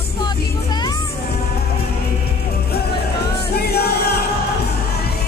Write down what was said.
Pogi mo ba? Oh my God!